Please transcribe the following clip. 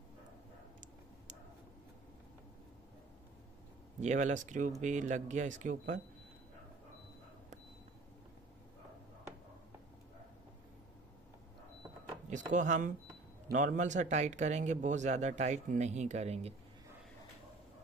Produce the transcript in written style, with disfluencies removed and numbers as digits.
ये वाला स्क्रू भी लग गया इसके ऊपर। इसको हम नॉर्मल सा टाइट करेंगे, बहुत ज़्यादा टाइट नहीं करेंगे।